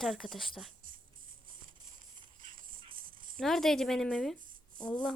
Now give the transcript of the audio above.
Arkadaşlar. Neredeydi benim evim? Allah.